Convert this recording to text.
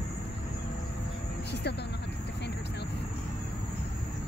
She still don't know how to defend herself.